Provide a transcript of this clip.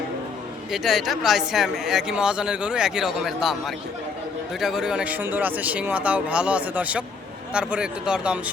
এটা এটা প্রায় সেম, একই মহাজনের গরু, একই রকমের দাম আর কি। দুইটা গরু অনেক সুন্দর আছে, শিং মাথাও ভালো আছে দর্শক। তারপরে একটু দরদাম।